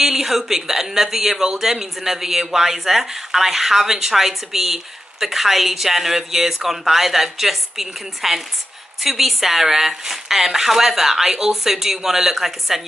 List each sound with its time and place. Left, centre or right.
0.0 s speech: centre